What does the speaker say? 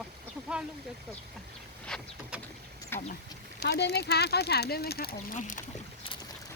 คุณพ่อลูกจะตก ออกมาเข้าด้วยไหมคะ เข้าฉากด้วยไหมคะโอ้ไม่